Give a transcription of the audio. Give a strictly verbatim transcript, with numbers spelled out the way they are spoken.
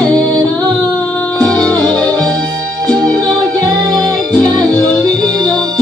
No llegue al olvido.